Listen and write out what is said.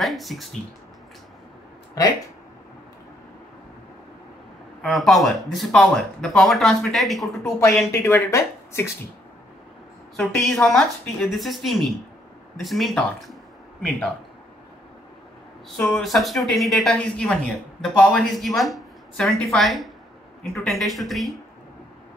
By 60, right? Power, this is power. The power transmitted equal to 2 pi nt divided by 60. So T is how much? T, this is T mean. This is mean torque. Mean torque. So substitute any data is given here. The power is given 75 into 10 raised to 3.